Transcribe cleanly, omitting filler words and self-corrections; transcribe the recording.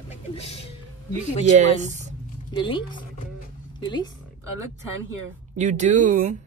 Which Yes. one? Lily? Lily? I look 10 here. You do.